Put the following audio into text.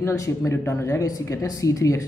Shape में return हो जाएगा, इसी कहते हैं C3।